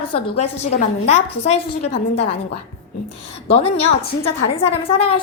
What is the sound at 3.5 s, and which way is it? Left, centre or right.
A woman's voice, left.